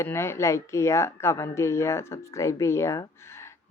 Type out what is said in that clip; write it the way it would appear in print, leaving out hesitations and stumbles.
തന്നെ ലൈക്ക് ചെയ്യുക, കമൻറ്റ് ചെയ്യുക, സബ്സ്ക്രൈബ് ചെയ്യുക.